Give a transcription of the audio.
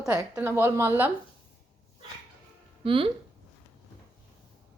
কোথায় একটা না বল মারলাম? হুম।